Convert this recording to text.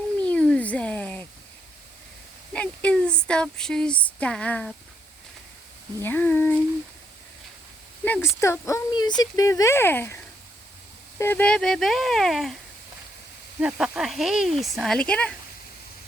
Music. Nag-stop siya, stop. Yan. Nag-stop ang music, bebe. Bebe, bebe. Napaka-haze. Halika na.